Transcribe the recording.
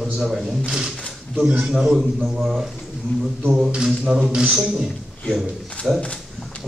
Образования. Ну, то есть до международной сотни первой, да?